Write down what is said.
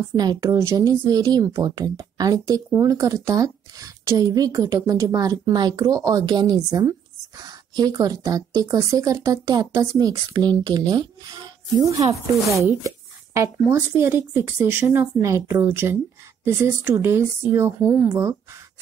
Of nitrogen is very important. आणि ते कोण करतात? जैविक घटक म्हणजे मायक्रो ऑर्गॅनिझम हे करतात. ते कसे करतात ते आताच मी एक्सप्लेन केले. You have to write atmospheric fixation of nitrogen. This is today's your homework.